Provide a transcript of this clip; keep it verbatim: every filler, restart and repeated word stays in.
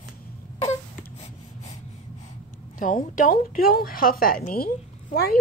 Don't, don't, don't huff at me. Why are you